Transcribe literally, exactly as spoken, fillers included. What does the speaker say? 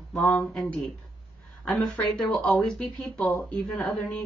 long and deep. I'm afraid there will always be people, even other